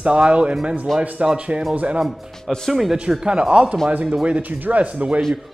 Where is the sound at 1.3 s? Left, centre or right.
Right.